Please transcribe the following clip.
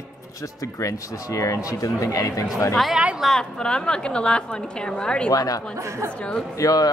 Just the Grinch this year, and she doesn't think anything's funny. I laugh, but I'm not going to laugh on camera. I already laughed once at this joke. Why not? Yo,